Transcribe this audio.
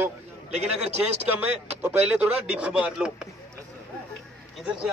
लेकिन अगर चेस्ट कम है तो पहले थोड़ा डिप्स मार लो। इधर से।